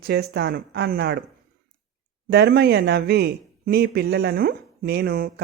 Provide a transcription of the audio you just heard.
చేస్తాను అన్నాడు. ధర్మయ్య నవ్వి, నీ పిల్లలను నేను